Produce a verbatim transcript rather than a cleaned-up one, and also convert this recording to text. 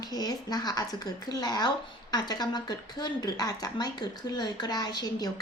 เคสนะคะ อาจจะเกิดขึ้นแล้ว อาจจะกำลังเกิดขึ้น หรืออาจจะไม่เกิดขึ้นเลยก็ได้เช่นเดียวกัน